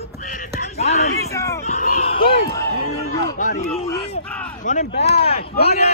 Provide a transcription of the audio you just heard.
Got him. Body. Running back. Run.